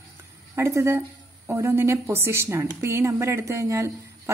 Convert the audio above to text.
അടുത്തത് ഓരോന്നിന്റെ പൊസിഷനാണ്. ഇപ്പോൾ ഈ നമ്പർ എടുത്തു കഴിഞ്ഞാൽ